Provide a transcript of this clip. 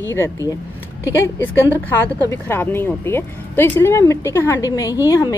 ही रहती है, ठीक है। इसके अंदर खाद कभी ख़राब नहीं होती है, तो इसलिए मैं मिट्टी के हांडी में ही।